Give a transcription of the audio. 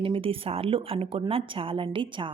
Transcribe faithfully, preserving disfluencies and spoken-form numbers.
ఎనిమిది సార్లు అనుకున్నా చాలండి.